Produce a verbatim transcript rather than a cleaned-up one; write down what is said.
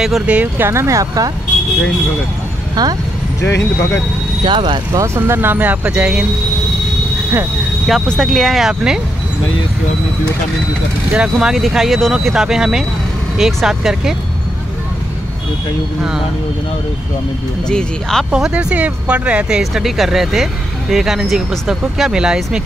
गुरुदेव, क्या नाम है आपका? जय हिंद भगत। हाँ, जय हिंद भगत। क्या बात, बहुत सुंदर नाम है आपका, जय हिंद। क्या पुस्तक लिया है आपने? मैं ये स्वामी विवेकानंद जी का। जरा घुमा के दिखाइए दोनों किताबें हमें एक साथ करके। एक युग निर्माण योजना और एक स्वामी विवेकानंद। जी जी, आप बहुत देर से पढ़ रहे थे, स्टडी कर रहे थे विवेकानंद जी की पुस्तक को, क्या मिला इसमें?